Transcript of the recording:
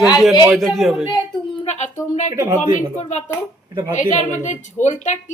দিয়ে ময়দা দিয়ে হবে। তোমরা তোমরা একটু কমেন্ট করবা তো, এটার মধ্যে ঝোলটা কি।